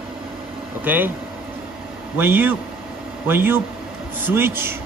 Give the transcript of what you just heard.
Okay, when you switch.